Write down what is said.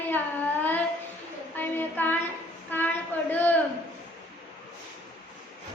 காணப்படும்.